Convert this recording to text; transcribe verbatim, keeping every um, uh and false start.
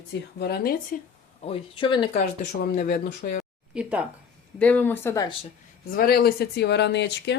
Ці варениці. Ой, що ви не кажете, що вам не видно, що я. І так, дивимося далі. Зварилися ці варенички.